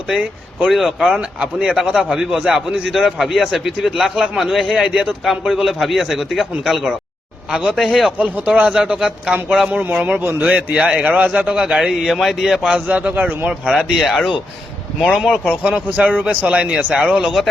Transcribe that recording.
কৰি লওক। কাৰণ আপুনি এটা কথা ভাবিব যে আপুনি যিদৰে ভাবি আছে, পৃথিৱীত লাখ লাখ মানুহে সেই আইডিয়াটোত কাম কৰিবলৈ ভাবি আছে। গতিকে সোনকাল কৰক। আগতে সেই অকল 17,000 টকাত কাম কৰা মোৰ মৰমৰ বন্ধুৱে এতিয়া 11,000 টকা গাড়ী EMI দিয়ে, 5,000 টকা ৰুমৰ ভাড়া দিয়ে আৰু মৰমৰ ঘৰখনক সুচাৰুৰূপে চলাই নি আছে আৰু লগতে।